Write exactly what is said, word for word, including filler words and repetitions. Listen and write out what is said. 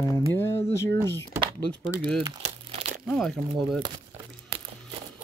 And yeah, this year's looks pretty good. I like them a little bit.